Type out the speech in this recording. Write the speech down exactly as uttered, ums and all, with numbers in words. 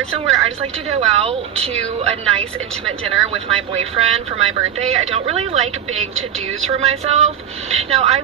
Where I just like to go out to a nice intimate dinner with my boyfriend for my birthday. I don't really like big to-dos for myself. Now, I